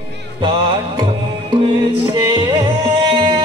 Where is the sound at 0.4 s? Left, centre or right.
Centre.